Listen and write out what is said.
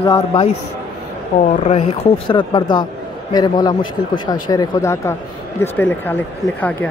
2022 और एक खूबसूरत पर्दा मेरे मौला मुश्किल कुशा शेर खुदा का, जिस पे लिखा गया।